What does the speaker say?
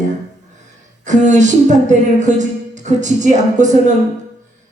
그 심판대를 거치지 않고서는.